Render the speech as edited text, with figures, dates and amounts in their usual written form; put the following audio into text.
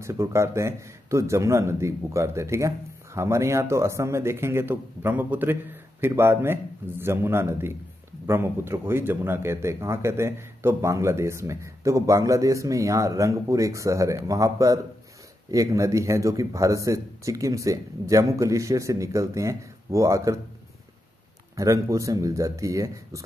से पुकारते हैं? तो जमुना नदी पुकारते हैं, ठीक है। हमारे यहाँ तो असम में देखेंगे तो ब्रह्मपुत्र, फिर बाद में जमुना नदी, ब्रह्मपुत्र को ही जमुना कहते हैं। कहाँ कहते हैं? तो बांग्लादेश में। देखो बांग्लादेश में यहाँ रंगपुर एक शहर है, वहां पर एक नदी है जो कि भारत से सिक्किम से जम्मू ग्लेशियर से निकलती हैं, वो आकर रंगपुर से मिल जाती है। उसका।